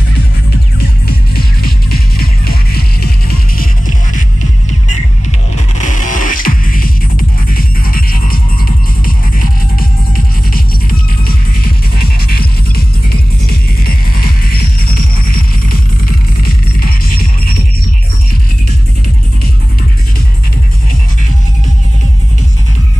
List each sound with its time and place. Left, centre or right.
0.7 s music: left
6.0 s music: left
11.2 s music: left
16.4 s music: left